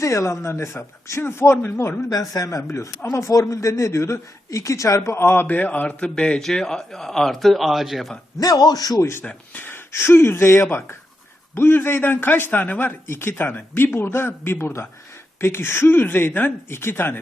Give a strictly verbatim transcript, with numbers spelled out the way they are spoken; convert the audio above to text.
Yüzey alanlarını hesapla. Şimdi formül formül ben sevmem biliyorsun. Ama formülde ne diyordu? iki çarpı A B artı B C artı A C falan. Ne o? Şu işte. Şu yüzeye bak. Bu yüzeyden kaç tane var? iki tane. Bir burada, bir burada. Peki şu yüzeyden iki tane.